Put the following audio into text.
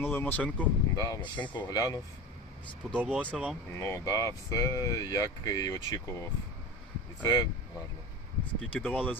Машинку? Да, машинку оглянув. Сподобалося вам? Ну да, все як і очікував. І це гарно. Скільки давали?